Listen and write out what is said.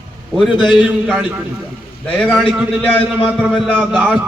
ഒരു ദയയും കാണിക്കുന്നില്ല. ദയ കാണിക്കുന്നില്ല എന്ന് മാത്രമല്ല,